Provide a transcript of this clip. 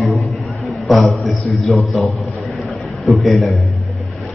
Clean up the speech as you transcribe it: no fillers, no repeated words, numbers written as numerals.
You for this Vijayotsav 2K11.